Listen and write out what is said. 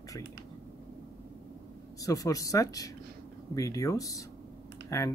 Tree. So for such videos and